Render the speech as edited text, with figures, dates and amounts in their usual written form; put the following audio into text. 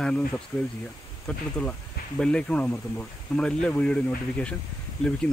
ചാനലൊന്ന് സബ്സ്ക്രൈബ് ചെയ്യുക. തൊട്ടടുത്തുള്ള ബെല്ലൈക്കൺ അമർത്തുമ്പോൾ നമ്മുടെ എല്ലാ വീഡിയോയുടെ നോട്ടിഫിക്കേഷൻ ലഭിക്കുന്ന.